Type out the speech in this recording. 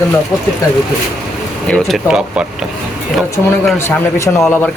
প্রত্যেকটার ভিতরে। এই হচ্ছে টপ পার্টটা। এটা হচ্ছে মনে করেন সামনে পিছনে অল ওভার।